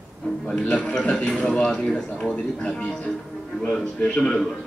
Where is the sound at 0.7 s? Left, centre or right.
Left.